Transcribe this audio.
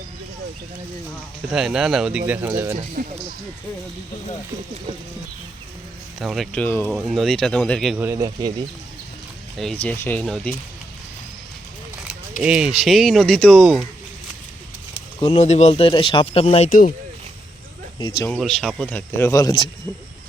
কোথায়? না না, ওদিক দেখানো যাবে না। তা আমরা একটু নদীটা তোমাদেরকে ঘুরে দেখিয়ে দিই। এই যে সেই নদী, এই সেই নদী তো, কোন নদী বলতো এটা? সাপ টাপ নাই তো? এই জঙ্গল সাপও থাকতে পারে বলা যায়।